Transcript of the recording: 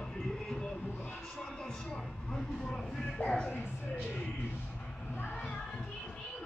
के लिए एक और मौका, शानदार शॉट, अंकुर द्वारा फिर एक बेहतरीन सेव।